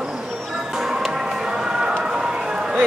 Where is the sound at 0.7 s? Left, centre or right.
Centre.